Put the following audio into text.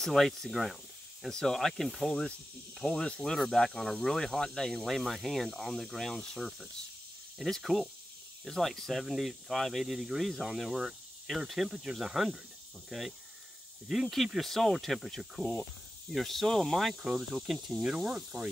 Insulates the ground. And so I can pull this litter back on a really hot day and lay my hand on the ground surface. And it's cool. It's like 75, 80 degrees on there where air temperature is 100, okay? If you can keep your soil temperature cool, your soil microbes will continue to work for you.